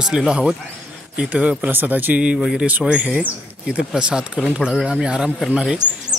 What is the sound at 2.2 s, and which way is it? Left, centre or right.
Speech, right.